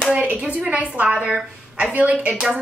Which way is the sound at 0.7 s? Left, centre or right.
Right.